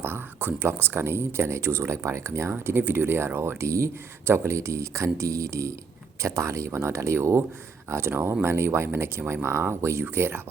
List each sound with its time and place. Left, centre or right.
0.0 s speech: right
3.6 s speech: right
10.0 s speech: right